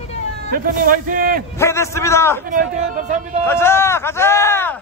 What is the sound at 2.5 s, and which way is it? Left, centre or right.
Speech, right.